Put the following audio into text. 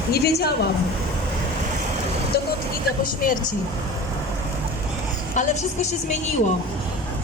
Nie wiedziałam, dokąd idę po śmierci. Ale wszystko się zmieniło.